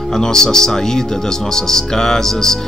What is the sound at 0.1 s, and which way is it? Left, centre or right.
Speech, centre.